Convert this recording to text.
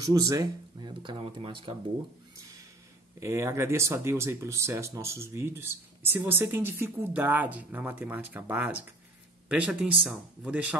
José, né, do canal Matemática Boa. Agradeço a Deus aí pelo sucesso dos nossos vídeos. E se você tem dificuldade na matemática básica, preste atenção. Vou deixar